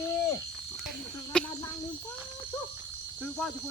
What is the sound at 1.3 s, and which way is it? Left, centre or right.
Speech, centre.